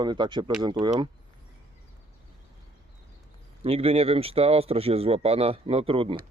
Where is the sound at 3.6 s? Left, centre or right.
Right.